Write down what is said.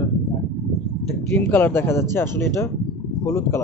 এটা cream colour দেখা যাচ্ছে, আসলে এটা হলুদ কালার।